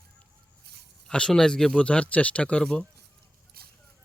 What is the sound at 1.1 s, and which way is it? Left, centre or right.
Speech, centre.